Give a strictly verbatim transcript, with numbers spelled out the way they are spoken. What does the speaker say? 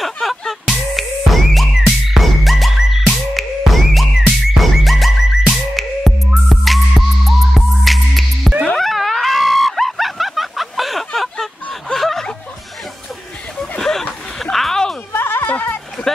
เอา